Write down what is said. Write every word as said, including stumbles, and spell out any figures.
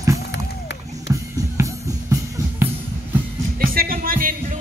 The second one in blue.